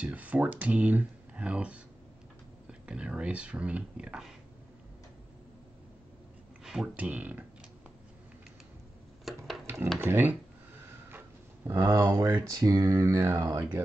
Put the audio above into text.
To 14 health. Is that gonna erase for me? Yeah. 14. Okay. Where to now? I